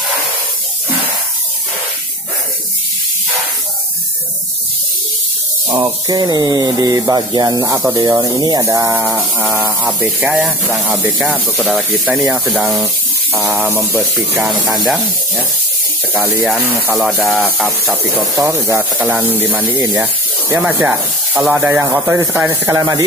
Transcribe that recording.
Oke, ini di bagian atau deon ini ada ABK ya, sang ABK atau saudara kita ini yang sedang membersihkan kandang ya. Sekalian kalau ada sapi kotor juga sekalian dimandiin ya. Ya Mas ya, kalau ada yang kotor itu sekalian mandi.